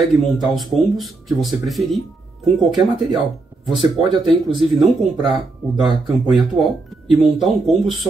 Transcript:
Montar os combos que você preferir com qualquer material. Você pode até inclusive não comprar o da campanha atual e montar um combo só.